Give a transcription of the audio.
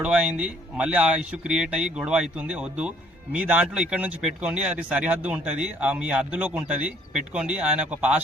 గొడవ అయింది, మళ్ళీ ఆ ఇష్యూ క్రియేట్ అయ్యి గొడవ అవుతుంది. వద్దు, మీ దాంట్లో ఇక్కడ నుంచి పెట్టుకోండి, అది సరిహద్దు ఉంటుంది, మీ హద్దులోకి ఉంటుంది, పెట్టుకోండి. ఆయన ఒక పాస్.